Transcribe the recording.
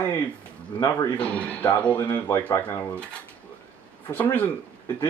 I've never even dabbled in it. Like back then, it was, for some reason, it